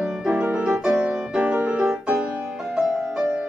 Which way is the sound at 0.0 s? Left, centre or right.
Centre.